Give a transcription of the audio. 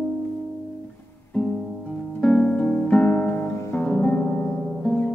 (no speech)